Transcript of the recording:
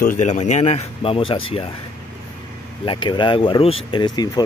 2 de la mañana, vamos hacia la quebrada Guarruz en este informe.